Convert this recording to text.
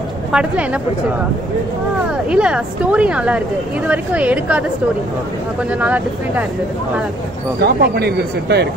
படத்துல என்ன பிடிச்சிருக்கா? இல்ல, ஸ்டோரி நல்லா இருக்கு. இது வரைக்கும் எடுக்காத ஸ்டோரி, கொஞ்சம் நல்லா டிஃப்ரெண்டா இருந்தது, நல்லா இருக்கு. காப்பா பண்ணிருக்கிற செட் ஆயிருக்கு.